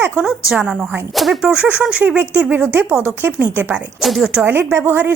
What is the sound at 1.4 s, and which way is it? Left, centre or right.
A woman's voice, centre.